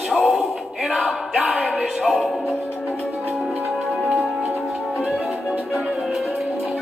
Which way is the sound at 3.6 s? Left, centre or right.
Centre.